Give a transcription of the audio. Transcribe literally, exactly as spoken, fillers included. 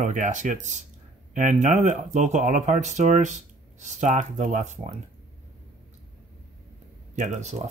Gaskets, and none of the local auto parts stores stock the left one. Yeah, that's the left.